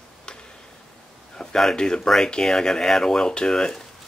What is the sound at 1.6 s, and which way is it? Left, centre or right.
Speech, centre.